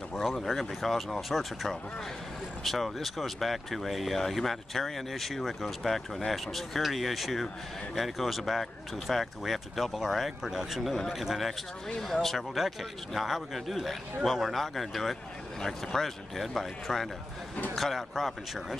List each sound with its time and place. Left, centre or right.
0.1 s speech: centre